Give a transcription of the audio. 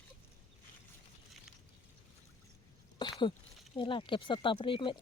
เวลาเก็บสตรอเบอรี่ไม่